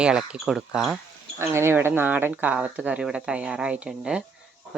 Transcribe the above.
ഇളക്കി കൊടുക്കുക. അങ്ങനെ ഇവിടെ നാടൻ കാവത്ത് കറി ഇവിടെ തയ്യാറായിട്ടുണ്ട്.